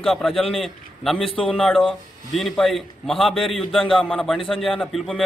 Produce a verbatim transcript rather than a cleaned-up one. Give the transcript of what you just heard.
ఇంకా ప్రజల్ని నమ్మిస్తూ ఉన్నాడో దీనిపై మహాబేరి యుద్ధంగా మన బండి సంజయ్ అన్న పిలుపు.